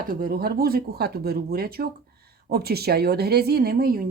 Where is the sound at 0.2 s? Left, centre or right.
Right.